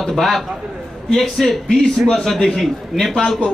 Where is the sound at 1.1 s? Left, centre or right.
Centre.